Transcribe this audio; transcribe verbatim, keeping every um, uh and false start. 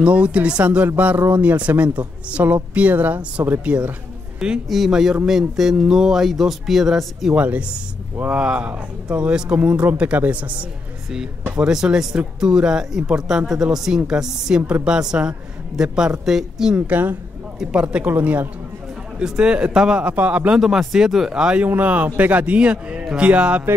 No utilizando el barro ni el cemento, solo piedra sobre piedra. ¿Sí? Y mayormente no hay dos piedras iguales. Wow. Todo es como un rompecabezas. Sí. Por eso la estructura importante de los incas siempre basa de parte inca y parte colonial. Usted estava hablando mais cedo, hay uma pegadinha que a.